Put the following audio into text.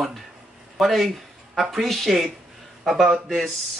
What I appreciate about this